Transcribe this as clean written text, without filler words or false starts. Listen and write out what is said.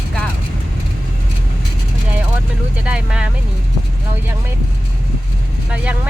9พ่อใหญ่ออสไม่รู้จะได้มาไหมนี่ เรายังไม่